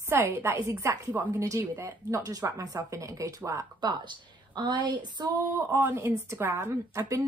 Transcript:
So that is exactly what I'm going to do with it, not just wrap myself in it and go to work. But I saw on Instagram, I've been